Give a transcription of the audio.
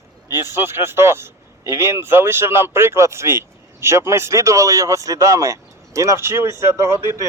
Ісус Христос. І Він залишив нам приклад свій, щоб ми слідували Його слідами і навчилися догодити.